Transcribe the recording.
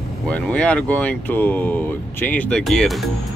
When we are going to change the gear